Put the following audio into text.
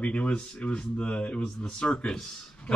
It was the circus.